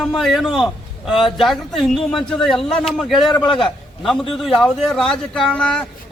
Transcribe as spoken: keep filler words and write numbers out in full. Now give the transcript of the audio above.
ನಮ್ಮ ಏನು ಆ, ಜಾಗೃತ ಹಿಂದೂ ಮಂಚದ ಎಲ್ಲ ನಮ್ಮ ಗೆಳೆಯರ ಬಳಗ, ನಮ್ದು ಇದು ಯಾವುದೇ ರಾಜಕಾರಣ.